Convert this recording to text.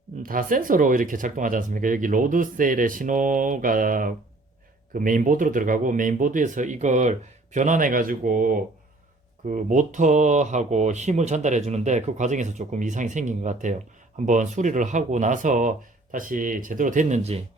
다 센서로 이렇게 작동하지 않습니까? 여기 load cell의 신호가 그 메인보드로 들어가고 메인보드에서 이걸 변환해 가지고 그 모터하고 힘을 전달해 주는데 그 과정에서 조금 이상이 생긴 것 같아요. 한번 수리를 하고 나서 다시 제대로 됐는지.